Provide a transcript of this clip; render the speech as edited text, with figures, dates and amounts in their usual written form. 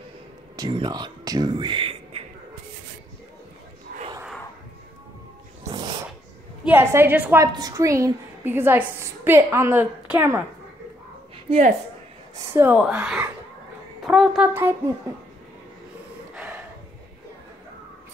Do not do it. Yes, I just wiped the screen because I spit on the camera. Yes. So, prototype.